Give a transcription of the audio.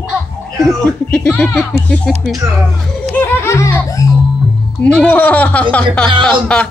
In your house.